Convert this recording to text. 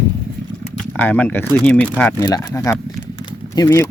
อ้ายมันก็คือฮิวมิกพาดนี่แหละนะครับ ฮิวมิก